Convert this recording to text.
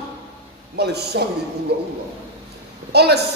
Ma le sami ulaula. O le.